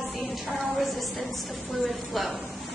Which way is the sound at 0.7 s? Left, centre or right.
Centre.